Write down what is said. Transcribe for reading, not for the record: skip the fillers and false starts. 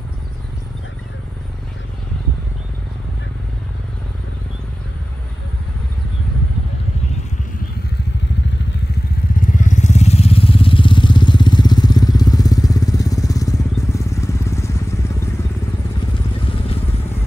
(no speech)